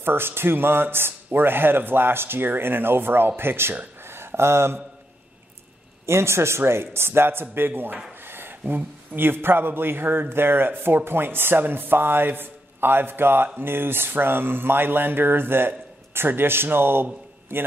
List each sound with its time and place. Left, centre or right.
0.0 s speech: right
4.0 s a sound: right
6.0 s speech: right